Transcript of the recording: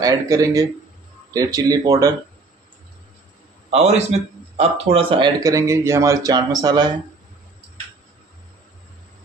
Add करेंगे red chilli powder और इसमें अब थोड़ा सा ऐड करेंगे, ये हमारा चाट मसाला है।